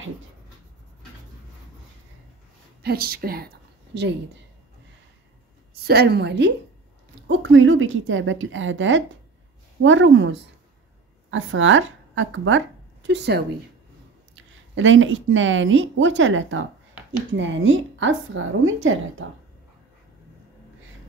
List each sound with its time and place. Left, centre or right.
2.8 s a woman's voice: right
5.9 s a woman's voice: right